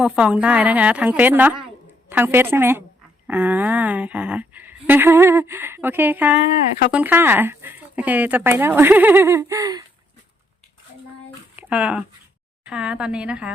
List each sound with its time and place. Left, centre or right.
0.0 s a woman's voice: centre
11.5 s a woman's voice: centre